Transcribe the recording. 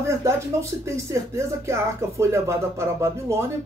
Na verdade, não se tem certeza que a arca foi levada para a Babilônia.